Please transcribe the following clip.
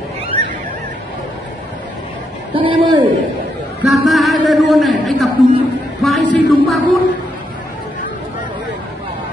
Các em ơi, dạt ra hai bên luôn này, anh tập đúng và anh xin đúng 3 phút.